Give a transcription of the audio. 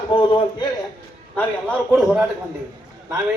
ಆಗ್ಬಹುದು ಅಂತೇಳಿ ನಾವು ಎಲ್ಲರೂ ಕೂಡ ಹೋರಾಟಕ್ಕೆ ಬಂದೀವಿ. ನಾವೇ.